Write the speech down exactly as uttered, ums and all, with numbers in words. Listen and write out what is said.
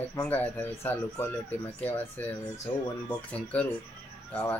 મંગાવ્યા હતા. હવે ચાલુ ક્વોલિટીમાં કેવા છે, હવે જોઉં, અનબોક્સિંગ કરું તો આવા.